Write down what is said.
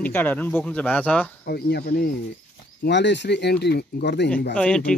कार्डहरू पनि बोक्नु चाहिँ भएको छ। अब यहाँ पनि उहाँले यसरी एन्ट्री गर्दै हिँड्नु भएको छ। एन्ट्री।